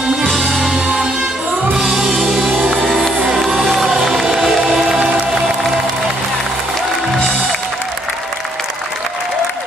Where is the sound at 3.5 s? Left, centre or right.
Centre.